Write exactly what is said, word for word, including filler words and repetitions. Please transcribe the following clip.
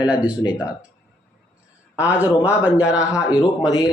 दिसून येतात. आज रोमा बंजारा हा युरोपमधील.